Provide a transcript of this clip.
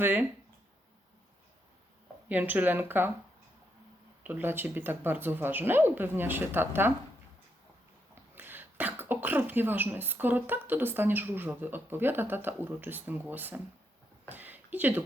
Jęczy Lenka. To dla ciebie tak bardzo ważne, upewnia się tata. Tak, okropnie ważne. Skoro tak, to dostaniesz różowy, odpowiada tata uroczystym głosem. Idzie do